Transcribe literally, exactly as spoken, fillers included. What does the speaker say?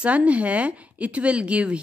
सन है, it will give.